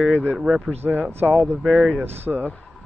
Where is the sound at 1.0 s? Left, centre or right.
Right.